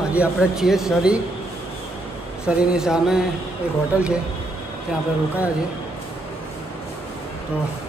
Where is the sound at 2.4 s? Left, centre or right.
Centre.